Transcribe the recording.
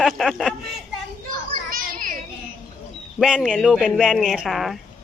แว่นไงลูกเป็นแว่นไงคะ